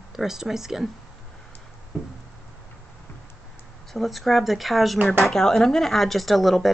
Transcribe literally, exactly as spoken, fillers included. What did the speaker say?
The rest of my skin. So let's grab the cashmere back out, and I'm gonna add just a little bit.